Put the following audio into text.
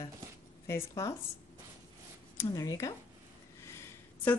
Facecloths. And there you go. So